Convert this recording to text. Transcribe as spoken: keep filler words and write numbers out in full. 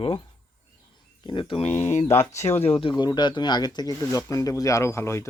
কিন্তু তুমি দাঁতছেও যেহেতু গরুটা, তুমি আগের থেকে একটু যত্ন নিতে বুঝি আরও ভালো হইতো।